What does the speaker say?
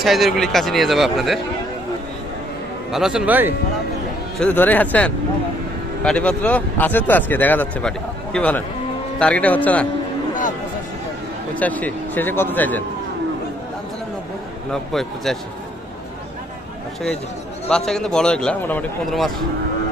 সাইজের গুলি কাছে নিয়ে যাবো আপনাদের। ভালো আছেন ভাই? শুধু ধরে আছেন? পাটিপত্র আছে তো আজকে দেখা যাচ্ছে পাটি, কি বলেন? টার্গেটে হচ্ছে না? 85। শেষে কত চাইছেন? 90, 85। আচ্ছা, এই যে বাচ্চা কিন্তু বড় এগুলা, মোটামুটি 15 মাস।